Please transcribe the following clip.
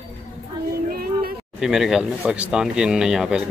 फिर मेरे ख्याल में पाकिस्तान की इन्होंने यहाँ पे।